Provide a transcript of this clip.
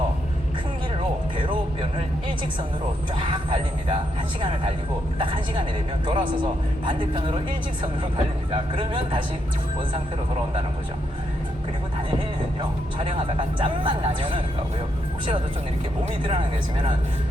큰 길로 대로변을 일직선으로 쫙 달립니다. 1시간을 달리고 딱 1시간이 되면 돌아서서 반대편으로 일직선으로 달립니다. 그러면 다시 원상태로 돌아온다는 거죠. 그리고 다니엘 헤니는요, 촬영하다가 짬만 나면은 하고요. 혹시라도 좀 이렇게 몸이 드러나는 게 있으면은.